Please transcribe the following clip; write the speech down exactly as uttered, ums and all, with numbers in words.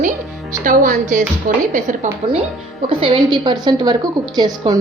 Stove on చేసుకొని పెసరపప్పుని ఒక సెవెంటీ పర్సెంట్ వరకు కుక్ చేసుకోండి.